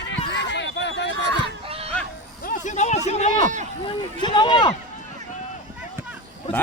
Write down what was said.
나와, 지금 나와, 지금 나와! 지금 나와!